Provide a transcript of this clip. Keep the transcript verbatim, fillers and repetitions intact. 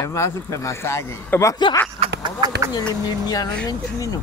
Mmaa so pɛ massage. Ɔba so nyɛ ne miamia no ne ntumi no.